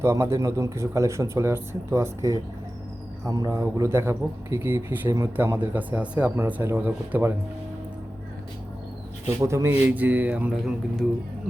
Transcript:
তো আমাদের নতুন কিছু কালেকশন চলে আসছে, তো আজকে আমরা ওগুলো দেখাবো কি কি ফিশ এই মুহূর্তে আমাদের কাছে আছে, আপনারা চাইলে অর্ডার করতে পারেন। তো প্রথমেই এই যে আমরা এখন কিন্তু